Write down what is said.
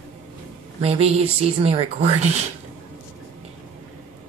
Maybe he sees me recording.